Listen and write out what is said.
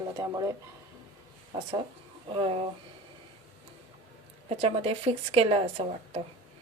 त्यामुळे असं ह्याच्यामध्ये फिक्स केलं असं वाटतं.